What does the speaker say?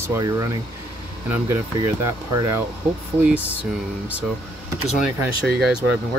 While you're running, and I'm gonna figure that part out hopefully soon. So just want to kind of show you guys what I've been working.